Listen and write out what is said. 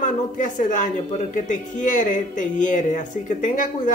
No te hace daño, pero el que te quiere, te hiere. Así que tenga cuidado.